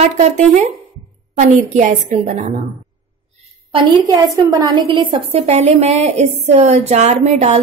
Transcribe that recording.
Start करते हैं पनीर की आइसक्रीम बनाना। पनीर की आइसक्रीम बनाने के लिए सबसे पहले मैं इस जार में डाल